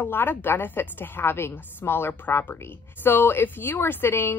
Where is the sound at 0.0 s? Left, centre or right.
Left.